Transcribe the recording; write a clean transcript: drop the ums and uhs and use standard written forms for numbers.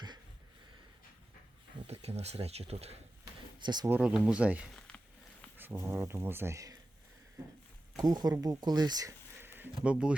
Ось такі у нас речі тут. Це свого роду музей. Свого роду музей. Кухар був колись бабусі.